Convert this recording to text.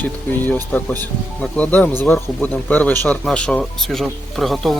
Чітко її ось так ось накладаємо. Зверху будемо перший шар нашого свіжоприготовленого.